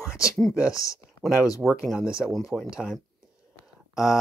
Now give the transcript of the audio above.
Watching this when I was working on this at one point in time.